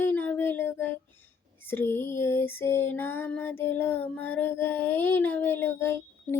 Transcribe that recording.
వెలుగై, శ్రీ యేసే నా మదిలో మరుగైన వెలుగై.